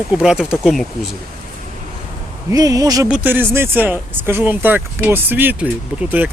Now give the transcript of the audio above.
Брати в такому кузові. Ну, може бути різниця, скажу вам так, по світлі, бо тут як.